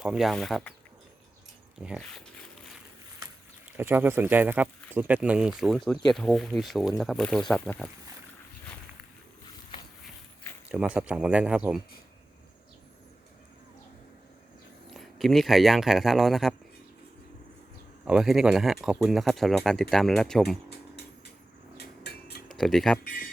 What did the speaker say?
พร้อมยางนะครับ นี่ฮะ ถ้าชอบถ้าสนใจนะครับ 0810076640 นะครับเบอร์โทรศัพท์นะครับ จะมาสอบถามกันได้นะครับผม คลิปนี้ขายยางขายกระทะร้อนนะครับ เอาไว้แค่นี้ก่อนนะฮะ ขอบคุณนะครับสำหรับการติดตามและรับชม สวัสดีครับ